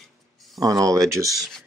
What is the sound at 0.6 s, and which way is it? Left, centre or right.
Speech, right.